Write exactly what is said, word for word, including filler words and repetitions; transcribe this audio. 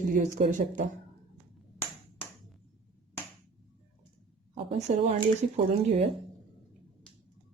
Use करू शकता. आपण सर्व अंडी अशी फोडून घेऊयात.